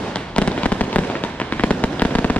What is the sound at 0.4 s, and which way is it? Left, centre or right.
Fireworks, left.